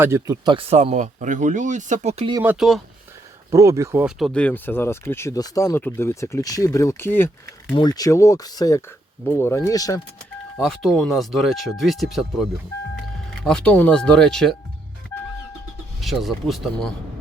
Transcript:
Тут так само регулюється по клімату. Пробіг у авто дивимося, зараз ключі достану. Тут дивіться ключі, брілки, мульчилок, все як було раніше. Авто у нас, до речі, 250 пробігу. Авто у нас, до речі, зараз запустимо.